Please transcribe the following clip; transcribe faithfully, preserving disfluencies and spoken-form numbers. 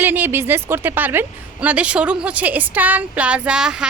নিয়ে বিজনেস করতে পারবেন। ওনাদের শোরুম হচ্ছে ইস্টার্ন প্লাজা।